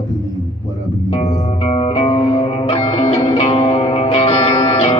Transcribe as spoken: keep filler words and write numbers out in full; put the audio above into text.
Believe what I believe.